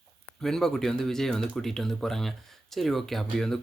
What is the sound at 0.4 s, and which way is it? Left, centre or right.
Speech, centre.